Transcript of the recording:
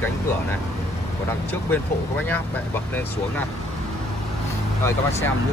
Cánh cửa này của đằng trước bên phụ các bác nhá, bệ bậc lên xuống này. Đây các bác xem.